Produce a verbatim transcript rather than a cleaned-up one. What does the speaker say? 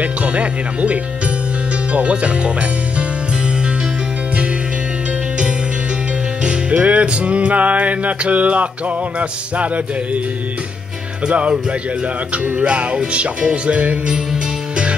Red Corvette in a movie. Or was it a Corvette? It's nine o'clock on a Saturday. The regular crowd shuffles in.